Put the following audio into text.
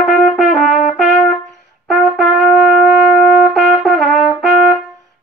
(no speech)